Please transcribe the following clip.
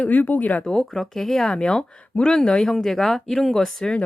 의복이라도 그렇게 해야 하며 물은 너희 형제가 잃은 것을.